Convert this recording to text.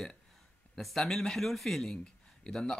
نستعمل محلول فيلينغ. إذا.